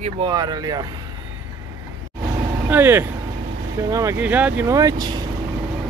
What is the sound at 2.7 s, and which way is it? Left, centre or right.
Speech, centre.